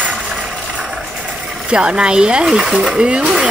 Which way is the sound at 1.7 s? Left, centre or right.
Centre.